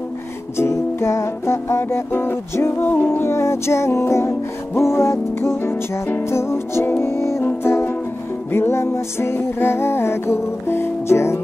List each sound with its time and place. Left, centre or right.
0.6 s music: left